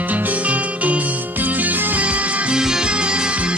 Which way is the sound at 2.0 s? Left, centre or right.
Right.